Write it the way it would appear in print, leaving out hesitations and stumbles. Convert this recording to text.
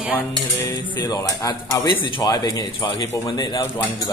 阮彼个西路来，啊尾是带彼边的，带去部门内了，转入。